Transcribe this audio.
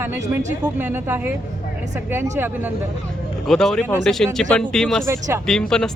मॅनेजमेंटची खूप मेहनत आहे आणि सगळ्यांचे अभिनंदन. गोदावरी फाउंडेशनची पण टीम शुभेच्छा. टीम पण.